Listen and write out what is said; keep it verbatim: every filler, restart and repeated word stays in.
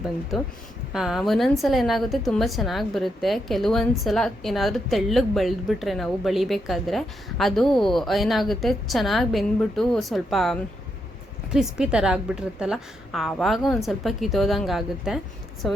ಬಂತು. ಒಂದೊಂದು ಸಲ ಏನಾಗುತ್ತೆ, ತುಂಬ ಚೆನ್ನಾಗಿ ಬರುತ್ತೆ. ಕೆಲವೊಂದು ಸಲ ಏನಾದರೂ ತೆಳ್ಳಗೆ ಬಳಿದ್ಬಿಟ್ರೆ ನಾವು ಬಳಿಬೇಕಾದ್ರೆ ಅದು ಏನಾಗುತ್ತೆ, ಚೆನ್ನಾಗಿ ಬೆಂದ್ಬಿಟ್ಟು ಸ್ವಲ್ಪ ಕ್ರಿಸ್ಪಿ ಥರ ಆಗಿಬಿಟ್ಟಿರುತ್ತಲ್ಲ, ಆವಾಗ ಒಂದು ಸ್ವಲ್ಪ ಕಿತ್ತೋದಂಗೆ ಆಗುತ್ತೆ. ಸೊ.